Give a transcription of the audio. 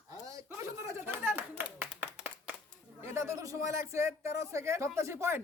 খুবই সুন্দর হয়েছে, তালি দেন, সুন্দর। এটা তো সময় লাগছে 13 সেকেন্ড 87 পয়েন্ট।